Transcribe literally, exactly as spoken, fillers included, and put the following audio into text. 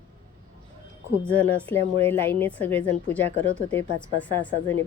खूप जण असल्यामुळे लाईनीत सगळेजण पूजा करत होते, पाच पाच सहा सहा जणी.